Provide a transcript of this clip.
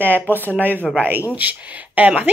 Their Bosanova range. I think